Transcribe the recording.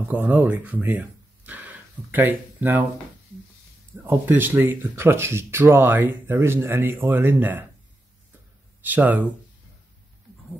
I've got an oil leak from here. Okay, now obviously the clutch is dry, there isn't any oil in there. So